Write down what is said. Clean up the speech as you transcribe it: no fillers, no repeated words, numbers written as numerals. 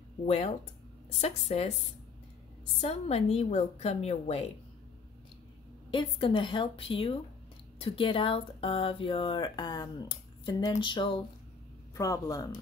Wealth, success, some money will come your way. It's gonna help you to get out of your financial problem.